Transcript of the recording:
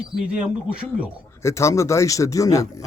Gitmiyor diyen bir kuşum yok. E tam da dayı işte diyorum ya.